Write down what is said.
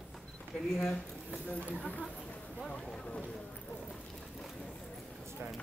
Can we have Stand.